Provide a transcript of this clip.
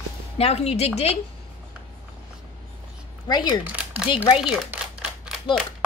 Now can you dig, dig? Right here. Dig right here. Look.